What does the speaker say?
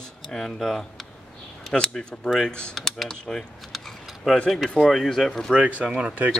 And this will be for brakes eventually. But I think before I use that for brakes, I'm going to take